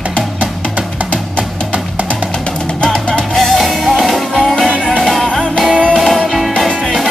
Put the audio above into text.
My brown hair comes rolling and I know they say.